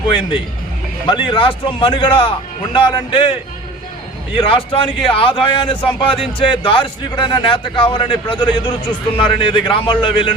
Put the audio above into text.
పోయింది. మళ్ళీ రాష్ట్రం మనుగడ ఉండాలంటే ఈ రాష్ట్రానికి ఆదాయాన్ని సంపాదించే దార్శనికుడైన నేత కావాలని ప్రజలు ఎదురు చూస్తున్నారనేది గ్రామాల్లో వెళ్ళిన.